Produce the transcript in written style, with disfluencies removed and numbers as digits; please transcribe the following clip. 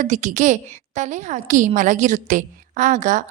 ದಿಕ್ಕಿಗೆ ತಲೆ ಹಾಕಿ ಮಲಗಿರುತ್ತೆ. ಆಗ.